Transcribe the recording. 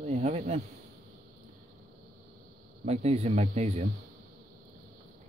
There you have it then. Magnesium, magnesium.